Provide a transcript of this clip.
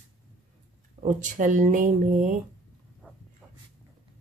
उछलने में।